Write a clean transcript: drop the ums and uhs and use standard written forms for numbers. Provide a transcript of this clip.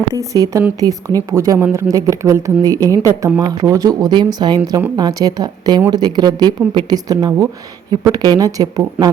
సీతను తీసుకుని పూజా మందిరం దగ్గరికి వెళ్తుంది. ఏంటత్తమ్మ, రోజు ఉదయం సాయంత్రం నా చేత దేవుడి దగ్గర దీపం పెట్టిస్తున్నావు, ఎప్పటికైనా చెప్పు, నా